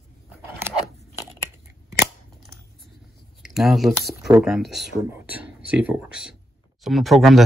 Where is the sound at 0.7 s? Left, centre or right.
Centre.